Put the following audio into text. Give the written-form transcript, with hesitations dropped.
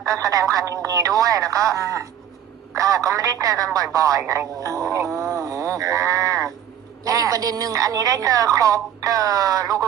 ก็แสดงความยินดีด้วยแล้วก็ ก็ไม่ได้เจอกันบ่อยๆอะไรอย่างนี้ และอีกประเด็นหนึ่ง อันนี้ได้เจอครบเจอลูก